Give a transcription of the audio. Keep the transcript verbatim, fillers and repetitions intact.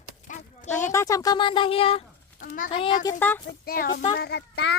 다희 따 잠깐만 다희야. 다희 여기 엄마가 따고 있다. 싶을 때 여기 있다. 엄마가 따.